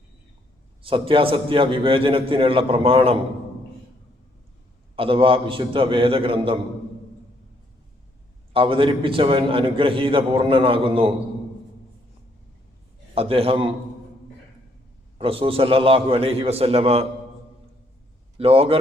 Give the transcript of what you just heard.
സത്യാസത്യ വിവേചനത്തിനുള്ള പ്രമാണം അഥവാ വിശുദ്ധ വേദഗ്രന്ഥം അവതരിപ്പിച്ചവൻ അനുഗ്രഹീത പൂർണ്ണനാകുന്നു. അദ്ദേഹം റസൂൽ സല്ലല്ലാഹു അലൈഹി വസല്ലമ ലോക.